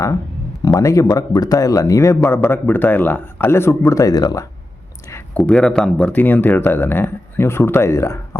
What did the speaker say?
ಮನೆಗೆ ಬರಕ್ಕೆ ಬಿಡ್ತಾ ಇಲ್ಲ, ನೀವೇ ಬರಕ್ಕೆ ಬಿಡ್ತಾ ಇಲ್ಲ, ಅಲ್ಲೇ ಸುಟ್ಬಿಡ್ತಾ ಇದ್ದೀರಲ್ಲ. ಕುಬೇರ ತಾನು ಬರ್ತೀನಿ ಅಂತ ಹೇಳ್ತಾ ಇದ್ದಾನೆ, ನೀವು ಸುಡ್ತಾ ಇದ್ದೀರಾ.